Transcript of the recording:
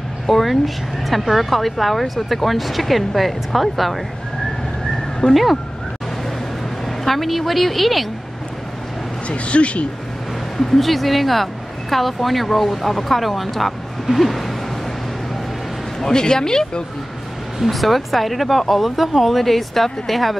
Orange tempura cauliflower, so it's like orange chicken, but it's cauliflower. Who knew? Harmony, what are you eating? Say sushi. She's eating a California roll with avocado on top. Oh, Is it yummy? I'm so excited about all of the holiday stuff that they have.